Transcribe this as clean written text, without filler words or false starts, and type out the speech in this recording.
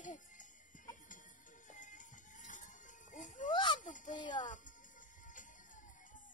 В воду прям.